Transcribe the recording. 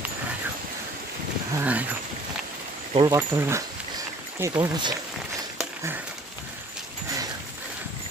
아이고, 아이고, 돌밭, 돌밭, 이 돌밭.